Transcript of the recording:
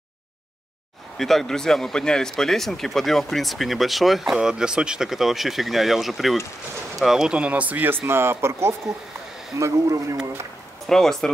Итак, друзья, мы поднялись по лесенке. Подъем, в принципе, небольшой. Для Сочи так это вообще фигня, я уже привык. Вот он у нас въезд на парковку многоуровневую. С правой стороны.